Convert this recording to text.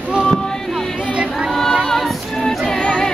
Joining us today.